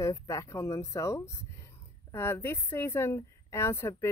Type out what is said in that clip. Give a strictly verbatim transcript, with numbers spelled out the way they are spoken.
Back on themselves. Uh, this season ours have been